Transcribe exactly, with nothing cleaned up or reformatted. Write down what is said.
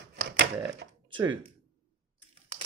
there too.